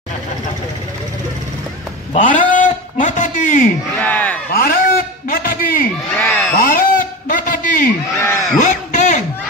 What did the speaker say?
भारत माता की, भारत माता की, भारत माता की, वंदे।